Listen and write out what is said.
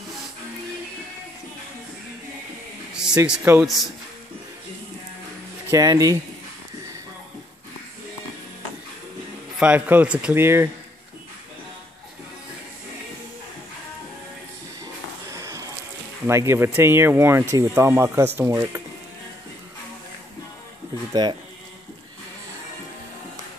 6 coats of candy, 5 coats of clear, and I give a 10-year warranty with all my custom work. Look at that.